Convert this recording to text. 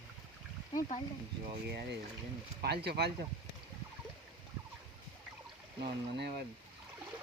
আমি পারলে। জগে আরে পালছো পালছো নন্দনে আবার।